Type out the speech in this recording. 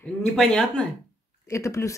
Непонятно. Это плюс.